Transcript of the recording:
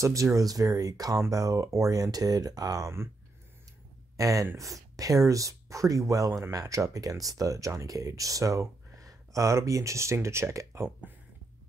Sub-Zero is very combo oriented, and pairs pretty well in a matchup against the Johnny Cage. So it'll be interesting to check out.